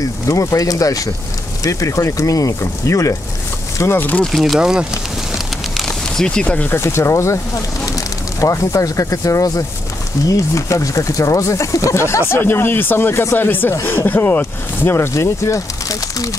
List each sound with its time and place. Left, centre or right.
0.3 s speech: left
4.2 s speech: centre
4.6 s speech: centre
5.8 s a sound: centre
6.4 s speech: left
6.7 s speech: left
7.8 s speech: left
12.4 s speech: left
14.8 s speech: left